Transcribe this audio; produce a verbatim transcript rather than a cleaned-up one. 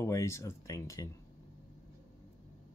Ways of thinking.